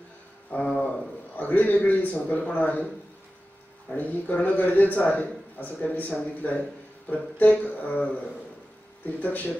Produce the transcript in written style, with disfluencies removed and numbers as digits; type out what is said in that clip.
आगळी वेगळी संकल्पना आहे आणि ही करणं गरजेचं आहे असं त्यांनी सांगितलं आहे. प्रत्येक तीर्थक्षेत्र.